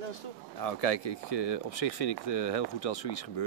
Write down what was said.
Nou kijk, op zich vind ik het heel goed dat zoiets gebeurt.